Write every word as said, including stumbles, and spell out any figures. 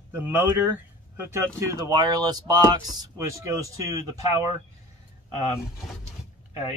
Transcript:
The motor hooked up to the wireless box, which goes to the power. Um, uh,